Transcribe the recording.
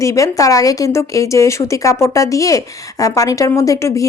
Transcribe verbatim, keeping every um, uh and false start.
দিবেন তার আগে কিন্তু এই যে সুতি কাপড়টা দিয়ে পানিটার মধ্যে একটু।